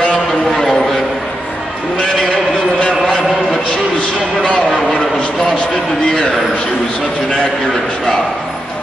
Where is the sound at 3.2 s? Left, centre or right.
Centre.